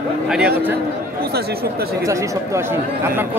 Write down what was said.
Idea করছেন? 85 87। 85 87। আপনার।